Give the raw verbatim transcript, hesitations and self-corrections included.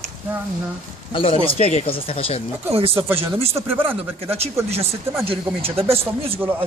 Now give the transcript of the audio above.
Nanna. Allora, mi spieghi cosa stai facendo? Ma come che sto facendo? Mi sto preparando perché dal cinque al diciassette maggio ricomincia The Best of Musical.